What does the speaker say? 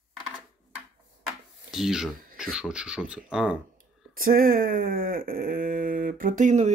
Їжа, чи що це? А. Це протеїновий.